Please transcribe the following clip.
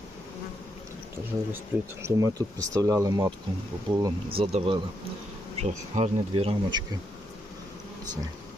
Теж розплід. То ми тут поставляли матку, бо було задавили. Вже гарні дві рамочки. Це.